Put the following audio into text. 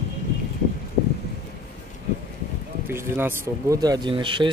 2012 года, 1.6.